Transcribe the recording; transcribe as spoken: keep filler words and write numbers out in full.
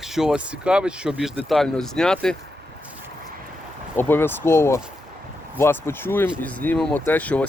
Що вас цікавить, що більш детально зняти. Обов'язково вас почуємо і знімемо те, що вас.